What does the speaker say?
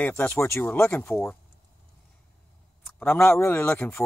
If that's what you were looking for. But I'm not really looking for.